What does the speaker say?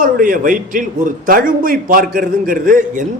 வயிற்றில் ஒரு தழும்பை பார்க்கிறதுங்கிறது எந்த